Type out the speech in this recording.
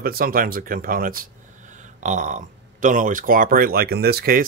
But sometimes the components don't always cooperate, like in this case.